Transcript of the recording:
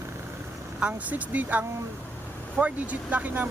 Ang 4-digit lucky number.